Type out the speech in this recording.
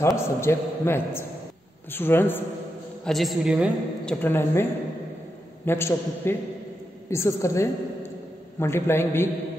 Third subject maths. Students, आज इस video में चैप्टर 9 में नेक्स्ट टॉपिक पे डिस्कस करते हैं मल्टीप्लाइंग बिग।